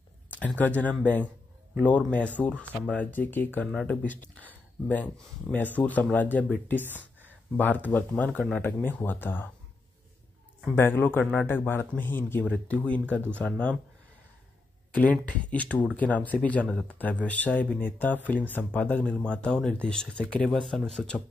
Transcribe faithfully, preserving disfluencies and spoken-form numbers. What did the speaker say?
इनका जन्म बेंगलोर मैसूर साम्राज्य के कर्नाटक मैसूर साम्राज्य ब्रिटिश भारत वर्तमान कर्नाटक में हुआ था। बेंगलोर कर्नाटक भारत में ही इनकी मृत्यु हुई। इनका दूसरा नाम क्लिंट ईस्टवुड के नाम से भी जाना जाता था। व्यवसाय अभिनेता, फिल्म संपादक, निर्माता और निर्देशक। सक्रिय वर्ष उन्नीस सौ।